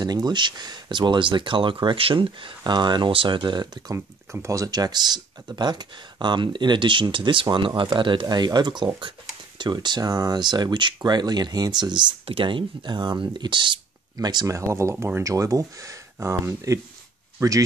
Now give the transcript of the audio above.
In English, as well as the color correction, and also the composite jacks at the back. In addition to this one, I've added a overclock to it, so which greatly enhances the game. It makes them a hell of a lot more enjoyable. It reduces